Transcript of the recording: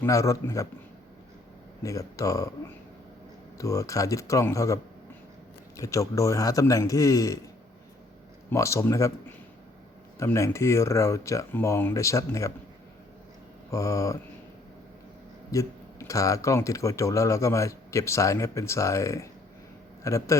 หน้ารถนะครับ นี่ครับต่อ ตัวขายึดกล้องเข้ากับ กระจกโดยหาตำแหน่งที่ เหมาะสมนะครับ ตำแหน่งที่เราจะมองได้ชัดนะครับ พอ ยึดขากล้องติดกระจกแล้วเราก็มาเก็บสายนะครับเป็นสาย อะแดปเตอร์